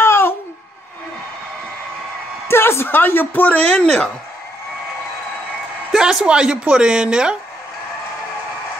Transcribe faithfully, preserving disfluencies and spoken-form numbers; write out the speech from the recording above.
That's how you put her in there. That's why you put her in there.